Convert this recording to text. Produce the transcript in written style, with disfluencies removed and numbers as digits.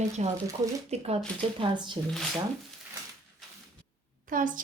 Kağıdı koyup dikkatlice ters çevireceğim. Ters.